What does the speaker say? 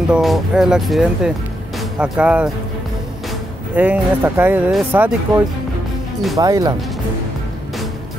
El accidente acá en esta calle de Sádico y Bailan.